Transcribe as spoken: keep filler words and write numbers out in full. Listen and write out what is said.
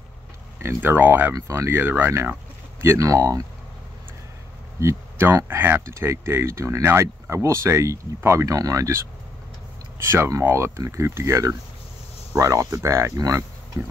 And they're all having fun together right now, getting along. You don't have to take days doing it. Now, I, I will say you probably don't wanna just shove them all up in the coop together right off the bat. You wanna, you know,